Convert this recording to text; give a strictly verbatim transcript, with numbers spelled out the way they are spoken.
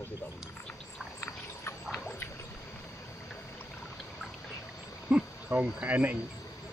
Oh, gak enek iki.